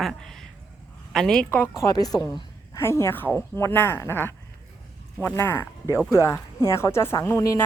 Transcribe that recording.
อันนี้ก็คอยไปส่งให้เฮียเขางวดหน้านะคะ งวดหน้า เดี๋ยวเผื่อเฮียเขาจะสั่งนู่นนี่นั่น